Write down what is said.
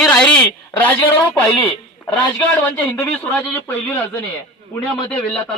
रायरी राजगडावर पाहिली. राजगड म्हणजे हिंदवी स्वराज्याची पहिली राजधानी आहे. पुण्यामध्ये वेल्हा.